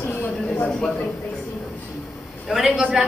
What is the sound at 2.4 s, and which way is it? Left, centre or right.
Speech, centre.